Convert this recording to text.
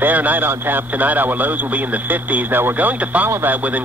Fair night on tap tonight. Our lows will be in the 50s. Now we're going to follow that with